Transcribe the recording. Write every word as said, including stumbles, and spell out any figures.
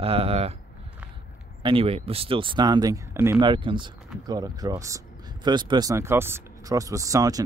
Uh, anyway, it was still standing, and the Americans got across. First person across, across was Sergeant.